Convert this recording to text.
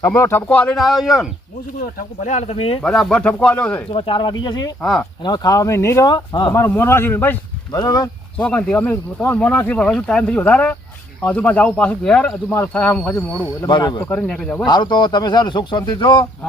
તમારો ઠપકો આલીને આવ્યો છે ને? હું શું કહું, ઠપકો ભલે હાલે તમે. બરાબર ઠપકો આલ્યો છે. જો 4 વાગી જશે. હા. અને હવે ખાવા અમે નહીં રહો. તમારું મોન રાખી બસ. બરાબર. સો કંથી અમે તમારું મોન રાખી, પણ હજુ ટાઈમ થઈ ગયો વધારે. હજુ મારે જાવું પાછું ઘેર, હજુ મારું થાય આમ હજુ મોડું, એટલે મેં નાસ્તો કરીને નીકળી જાવ બસ. સારું, તો તમે છે ને સુખ શાંતિ જો.